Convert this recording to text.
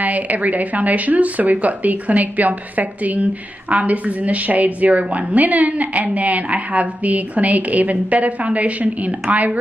Everyday foundations. So we've got the Clinique Beyond Perfecting. This is in the shade 01 Linen, and then I have the Clinique Even Better foundation in Ivory.